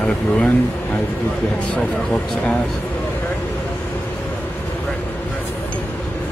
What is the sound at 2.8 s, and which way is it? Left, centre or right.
Vehicle, left.